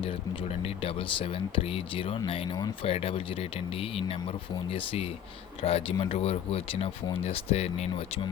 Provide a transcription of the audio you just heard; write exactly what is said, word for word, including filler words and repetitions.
జరుగుతుంది చూడండి. Double seven three zero nine one five double zero eight అండి. ఈ నెంబర్ ఫోన్ చేసి రాజమండ్రి వరకు వచ్చిన ఫోన్ చేస్తే నేను వచ్చి.